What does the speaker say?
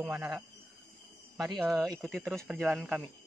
Wanara. Mari ikuti terus perjalanan kami.